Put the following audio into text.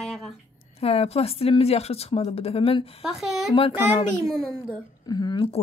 Ayağa. Hə, plastilinimiz yaxşı çıxmadı bu dəfə. Mən Baxın, mənim meymunumdur.